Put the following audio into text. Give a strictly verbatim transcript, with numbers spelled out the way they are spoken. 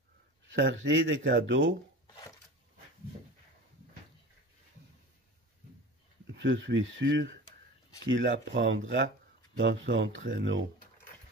Chargé de cadeaux, je suis sûr qu'il la prendra dans son traîneau.